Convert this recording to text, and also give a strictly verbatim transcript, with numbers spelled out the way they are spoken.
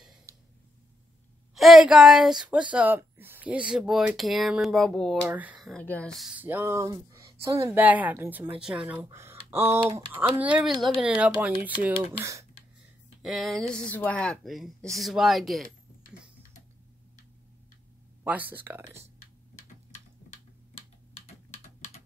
Hey guys, what's up? It's your boy Cameron Barbour, I guess. Um, something bad happened to my channel. Um, I'm literally looking it up on YouTube, and this is what happened. This is what I get. Watch this, guys.